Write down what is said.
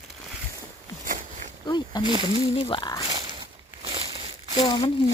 อุ้ย อันนี้ก็มีนี่หว่า แต่ว่ามันเหี่